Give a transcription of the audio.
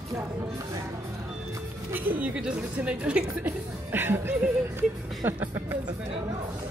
You could just pretend I don't exist. That's funny.